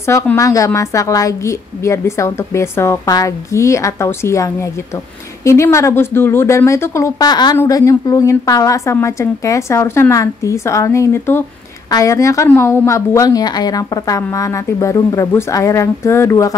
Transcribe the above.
Besok emak nggak masak lagi, biar bisa untuk besok pagi atau siangnya gitu. Ini mak rebus dulu, dan mak itu kelupaan udah nyemplungin pala sama cengkeh. Seharusnya nanti, soalnya ini tuh airnya kan mau mak buang ya, air yang pertama, nanti baru ngerebus air yang kedua.